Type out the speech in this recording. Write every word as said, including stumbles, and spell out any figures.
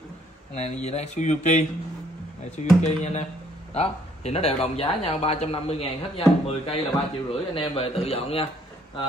Này là gì đây? Suzuki. Này Suzuki nha anh em. Đó, thì nó đều đồng giá nhau ba trăm năm mươi ngàn hết nha. mười cây là ba triệu rưỡi, anh em về tự dọn nha. À,